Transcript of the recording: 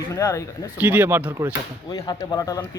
আর এখানে কি দিয়ে মারধর করেছে আপনার? ওই হাতে বালা টালান।